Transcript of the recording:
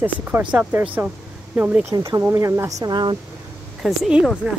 This, of course, up there so nobody can come over here and mess around, because the eagle's nest.